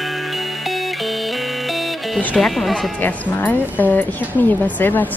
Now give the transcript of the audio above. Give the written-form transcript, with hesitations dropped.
Wir stärken uns jetzt erstmal. Ich habe mir hier was selber